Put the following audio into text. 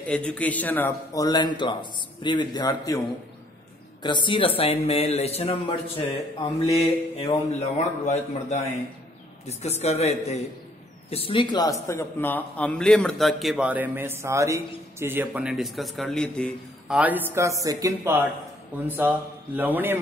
Education of online class. प्रिय विद्यार्थियों, कृषि रसायन में लेसन नंबर 6 अम्लीय एवं लवण प्रभावित मृदाएं डिस्कस कर रहे थे। पिछली क्लास तक अपना अम्लीय मृदा के बारे में सारी चीजें अपन ने डिस्कस कर ली थी। आज इसका सेकंड पार्ट कौन सा लवणीय।